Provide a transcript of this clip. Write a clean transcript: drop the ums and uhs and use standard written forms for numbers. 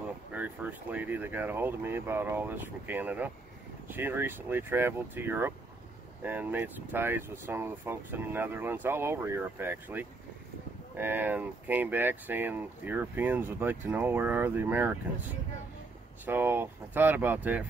The very first lady that got a hold of me about all this from Canada. She had recently traveled to Europe and made some ties with some of the folks in the Netherlands, all over Europe actually, and came back saying the Europeans would like to know where are the Americans. So I thought about that.